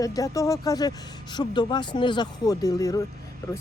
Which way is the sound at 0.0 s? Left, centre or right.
Centre.